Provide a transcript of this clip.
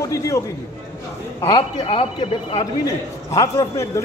मोदी जी, योगी जी, आपके आदमी ने हाथरस में एक दलित।